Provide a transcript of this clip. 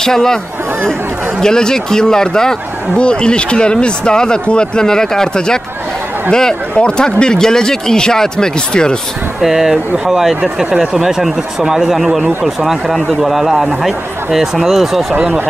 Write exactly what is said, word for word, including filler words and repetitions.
İnşallah gelecek yıllarda bu ilişkilerimiz daha da kuvvetlenerek artacak ve ortak bir gelecek inşa etmek istiyoruz. Waxa waaye dadka kaleeto meeshan, dadka Soomaalida anagu waa nagu kalsoonaan karaan, dad walaalo aan nahay. Sanadada soo socdan.